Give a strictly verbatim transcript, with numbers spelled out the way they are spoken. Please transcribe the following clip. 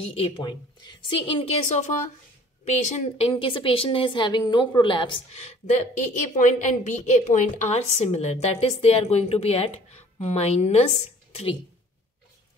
B A point. See, in case of a patient, in case a patient is having no prolapse, the A A point and B A point are similar. That is, they are going to be at minus three.